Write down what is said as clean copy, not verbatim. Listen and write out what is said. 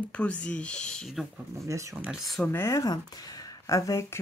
Composé, donc bon, bien sûr on a le sommaire avec